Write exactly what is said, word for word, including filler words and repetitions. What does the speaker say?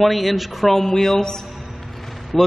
twenty inch chrome wheels.